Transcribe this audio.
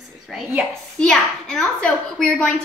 Right? Yes. Yeah, and also we are going to